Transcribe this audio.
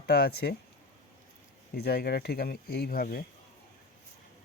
আছে, এই জায়গাটা ঠিক আমি এইভাবে।